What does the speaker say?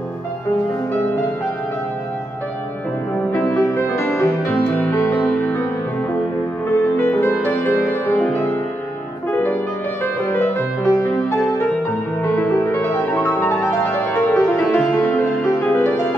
(no speech)